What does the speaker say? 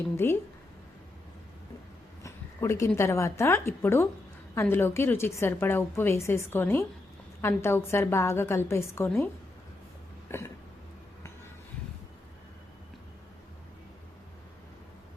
ఉడికిన తర్వాత ఇప్పుడు అందులోకి రుచికి సరిపడా ఉప్పు వేసేసుకొని అంతా ఒకసారి బాగా కలిపేసుకొని.